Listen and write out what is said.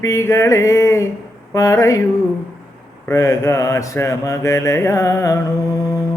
ശില്പികളെ പറയൂ, പ്രകാശമകലയാണോ?